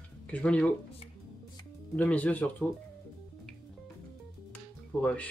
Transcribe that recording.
Que je mets au niveau de mes yeux surtout. Pour